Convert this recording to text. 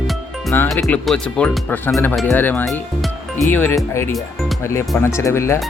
4 clip വെച്ചപ്പോൾ പ്രശ്നത്തിന് പരിഹാരമായി. ഈ ഒരു ഐഡിയ വലിയ പണച്ചെലവില്ല.